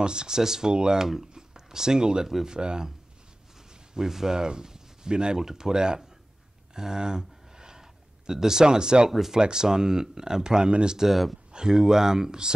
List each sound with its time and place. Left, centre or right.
0.0 s speech: right
0.4 s speech: centre
0.7 s speech: right
1.3 s a sound: centre
2.4 s speech: right
3.9 s speech: centre
6.7 s a sound: right
8.3 s speech: centre
10.7 s speech: right
11.0 s speech: centre
11.5 s speech: right